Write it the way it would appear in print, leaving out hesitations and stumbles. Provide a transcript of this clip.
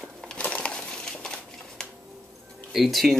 18